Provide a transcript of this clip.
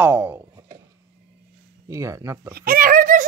You got not the. And I heard there's.